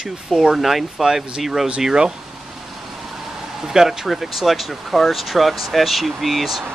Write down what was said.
249500. We've got a terrific selection of cars, trucks, SUVs,